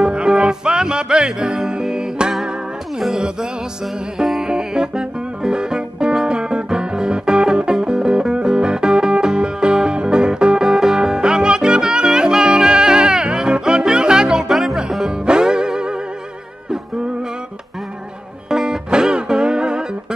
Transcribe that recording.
I'm gonna find my baby on the other side. I'm gonna get up early in the morning, gonna do like old Bunny Brown.